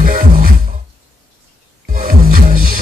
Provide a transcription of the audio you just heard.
(no speech)